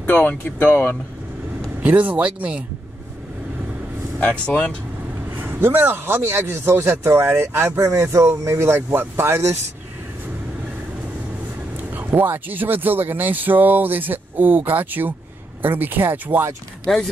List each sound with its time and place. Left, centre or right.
0.0 s speech: left
2.0 s speech: right
4.2 s speech: left
5.3 s speech: right
11.9 s speech: right